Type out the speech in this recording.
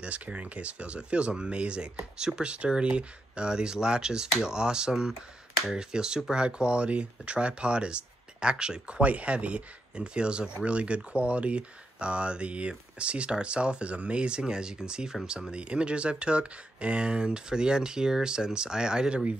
This carrying case feels. It feels amazing. Super sturdy. These latches feel awesome. They feel super high quality. The tripod is actually quite heavy and feels of really good quality. The Seestar itself is amazing, as you can see from some of the images I've took. And for the end here, since I did a review